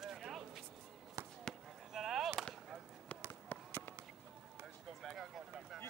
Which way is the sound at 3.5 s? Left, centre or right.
Left.